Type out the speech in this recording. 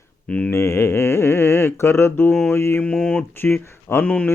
నే కరదోయి మోడ్చి అను.